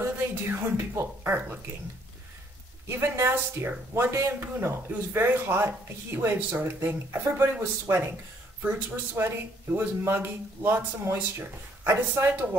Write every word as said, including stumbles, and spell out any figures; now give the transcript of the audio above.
Do they do when people aren't looking? Even nastier. One day in Puno, it was very hot, a heat wave sort of thing. Everybody was sweating. Fruits were sweaty, it was muggy, lots of moisture. I decided to